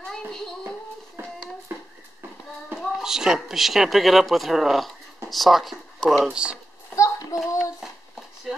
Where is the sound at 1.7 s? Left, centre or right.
Right.